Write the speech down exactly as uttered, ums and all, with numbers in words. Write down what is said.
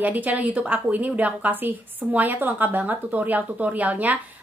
Ya, di channel YouTube aku ini udah aku kasih semuanya tuh lengkap banget tutorial-tutorialnya.